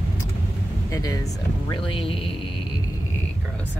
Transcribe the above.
It is really gross.